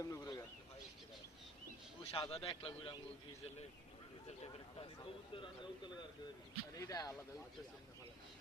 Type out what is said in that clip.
ও সাদাটা একলা ঘুরে আমগো গ্রিজেল টাইপের একটা আছে। আর এইটা আলাদা উঠতেছে।